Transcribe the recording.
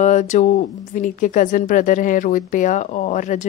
जो विनीत के cousin brother हैं रोहित भैया और